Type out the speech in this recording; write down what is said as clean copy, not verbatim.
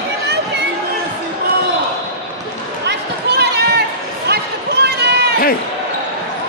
Watch the corner. Watch the corner. Hey.